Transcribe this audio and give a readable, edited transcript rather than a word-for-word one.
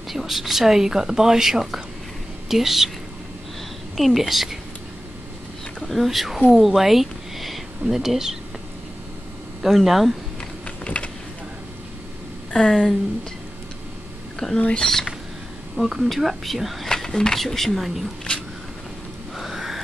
So you got the Bioshock disc, game disc. It's got a nice hallway on the disc going down, and got a nice welcome to Rapture instruction manual.